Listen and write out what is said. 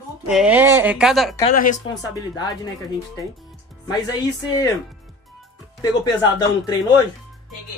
É cada responsabilidade, né, que a gente tem. Mas aí você pegou pesadão no treino hoje? Peguei.